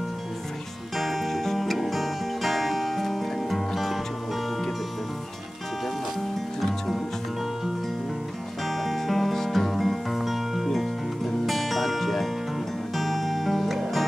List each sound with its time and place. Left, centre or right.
0.9 s music: centre
8.6 s music: centre